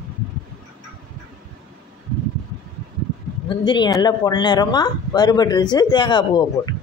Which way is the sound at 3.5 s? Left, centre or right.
Centre.